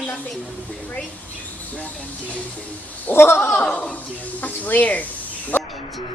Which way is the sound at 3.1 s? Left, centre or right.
Left.